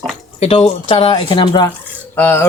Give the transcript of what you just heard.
এটাও চারা এখানে আমরা।